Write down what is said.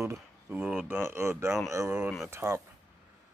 The little down arrow in the top.